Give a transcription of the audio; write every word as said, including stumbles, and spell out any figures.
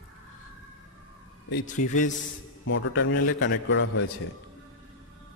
এই three phase motor টার্মিনালে connect করা হয়েছে।